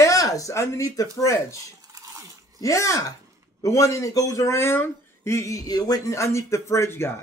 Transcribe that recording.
Yes, underneath the fridge. Yeah. The one that goes around, it went underneath the fridge, guys.